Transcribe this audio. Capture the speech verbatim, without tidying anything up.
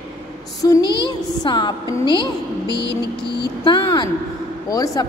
सुनी सांप ने बीन की तान। और सब।